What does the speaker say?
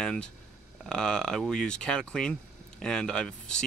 And I will use Cataclean, and I've